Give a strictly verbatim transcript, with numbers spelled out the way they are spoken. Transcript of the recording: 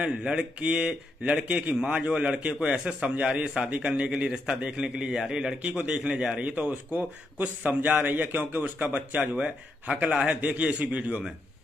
लड़की लड़के की माँ जो लड़के को ऐसे समझा रही है, शादी करने के लिए, रिश्ता देखने के लिए जा रही है, लड़की को देखने जा रही है, तो उसको कुछ समझा रही है क्योंकि उसका बच्चा जो है हकला है। देखिए इसी वीडियो में।